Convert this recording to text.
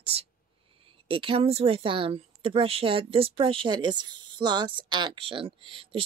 It comes with the brush head. This brush head is FlossAction. There's